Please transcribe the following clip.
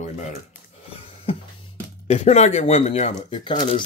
Really matter. If you're not getting Wembanyama, it kind of is.